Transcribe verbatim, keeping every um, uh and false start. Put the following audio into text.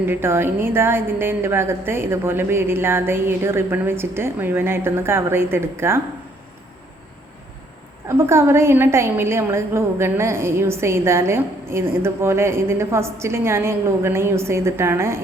കേട്ടോ. ഇനി ഇതാ ഇതിന്റെ എന്റെ ഭാഗത്ത് ഇതുപോലെ ബീഡില്ലാതെ ഈ ഒരു റിബൺ വെച്ചിട്ട് മുഴുവനായിട്ടൊന്ന് കവർ ചെയ്തെടുക്കുക. അപ്പോൾ കവർ ചെയ്യുന്ന ടൈമിൽ നമ്മൾ glue gun use ചെയ്താൽ ഇതുപോലെ ഇതിന്റെ ഫസ്റ്റിൽ ഞാൻ glue gun use ചെയ്തിട്ടാണ്.